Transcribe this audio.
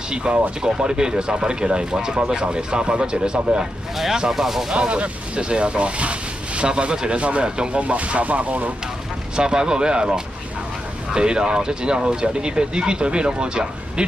4包啊，这5包你买著300，你起来，我这包阁送你，300阁一个送咩啊？300块包过，谢谢阿大。300阁一个送咩啊？中国肉300块咯，300块欲爱无？第一啦吼，这真正好食，你去买，你去佗买拢好食。你。